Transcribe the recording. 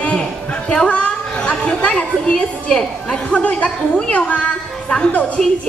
頭下阿舅帶𠊎出去个時節，𠊎看著一隻姑娘啊，生到盡靚。